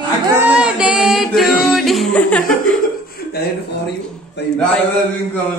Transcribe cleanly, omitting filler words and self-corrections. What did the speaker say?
Birthday to. For you.